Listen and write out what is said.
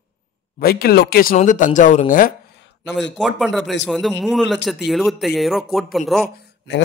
Vehicle location வந்து தஞ்சாவூருங்க. நம்ம இது கோட் பண்ணுற ப்ரைஸ் வந்து 3,75,000 ரூபா கோட் பண்ணுறோம்.